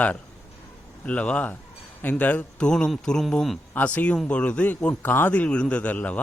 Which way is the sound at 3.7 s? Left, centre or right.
Centre.